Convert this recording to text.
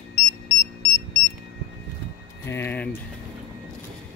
And